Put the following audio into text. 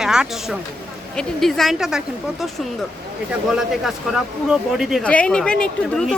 800। এটি ডিজাইনটা দেখেন কত সুন্দর। এটা গলাতে কাজ করা, পুরো বডিতে কাজ করা। যেই নেবেন একটু দ্রুত।